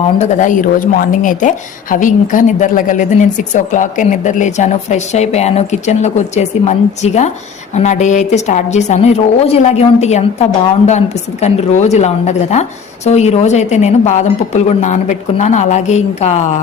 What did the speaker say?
బాగుండు కదా. ఈ రోజు మార్నింగ్ అయితే అవి ఇంకా నిద్రలేగలేదు. నేను 6 o'clock నిద్ర లేచాను, ఫ్రెష్ అయిపోయాను, కిచెన్లోకి వచ్చేసి మంచిగా నా డే అయితే స్టార్ట్ చేశాను. ఈ రోజు ఇలాగే ఉంటే ఎంత బాగుండో అనిపిస్తుంది, కానీ రోజు ఇలా ఉండదు కదా. సో ఈ రోజు అయితే నేను బాదం పప్పులు కూడా నానబెట్టుకున్నాను. అలాగే ఇంకా